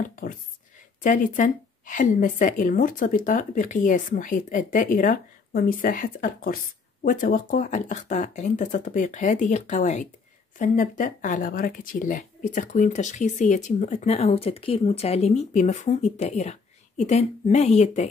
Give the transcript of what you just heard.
القرص. ثالثا، حل مسائل مرتبطة بقياس محيط الدائرة ومساحة القرص وتوقع الأخطاء عند تطبيق هذه القواعد. فلنبدأ على بركة الله بتقويم تشخيصي يتم أثناءه تذكير المتعلمين بمفهوم الدائرة. إذن ما هي الدائرة؟